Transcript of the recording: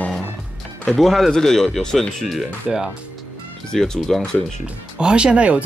哎，不过它的这个有顺序哎。对啊，就是一个组装顺序。哦，现在有。